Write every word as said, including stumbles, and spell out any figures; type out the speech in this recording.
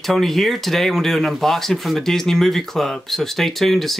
Tony here. Today I'm going to do an unboxing from the Disney Movie Club, so stay tuned to see.